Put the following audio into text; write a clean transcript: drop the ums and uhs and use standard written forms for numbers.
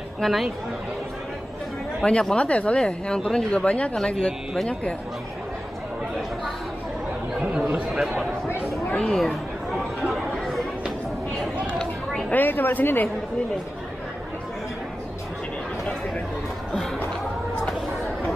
Nggak naik. Banyak banget ya soalnya, yang turun juga banyak, yang naik juga banyak ya. Mulus repot. Iya. Ayo coba sini deh, sampai sini deh.